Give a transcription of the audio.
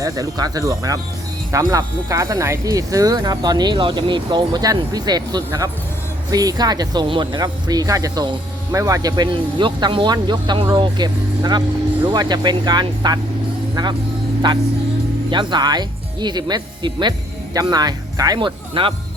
แล้วแต่ลูกค้าสะดวกนะครับสำหรับลูกค้าท่านไหนที่ซื้อนะครับ ตอนนี้เราจะมีโปรโมชั่นพิเศษสุดนะครับ ฟรีค่าจะส่งหมดนะครับ ฟรีค่าจะส่ง ไม่ว่าจะเป็นยกทั้งม้วน ยกทั้งโรเก็บนะครับ หรือว่าจะเป็นการตัดนะครับ ตัด ย้ำสาย 20 เมตร 10 เมตรจำหน่ายขายหมดนะครับ